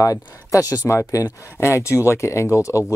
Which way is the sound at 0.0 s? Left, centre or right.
Left.